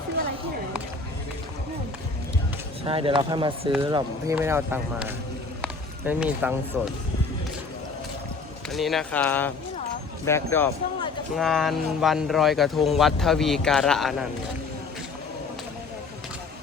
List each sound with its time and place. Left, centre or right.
2.8 s speech: centre
5.6 s run: centre
8.7 s speech: centre